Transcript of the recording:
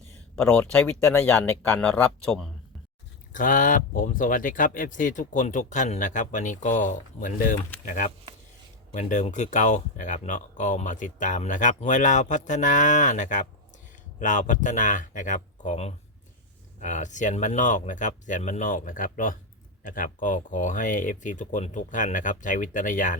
โปรดใช้วิจารณญาณในการรับชม ครับผมสวัสดีครับ FC ทุกคนทุกท่านนะครับ วันนี้ก็เหมือนเดิมนะครับ เหมือนเดิมคือเก่านะครับเนาะก็มาติดตามนะครับหวยลาวพัฒนานะครับ ลาวพัฒนานะครับของ เซียนบ้านนอกนะครับเซียนบ้านนอกนะครับเนาะนะครับ ก็ขอให้ FC ทุกคนทุกท่านนะครับ ใช้วิจารณญาณ